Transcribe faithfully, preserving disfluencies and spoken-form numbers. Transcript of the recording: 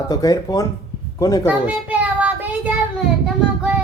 તો કર ફોન, કોને કરવો છે? તમે પેલા વા બે જાવ ને, તમે કોઈ.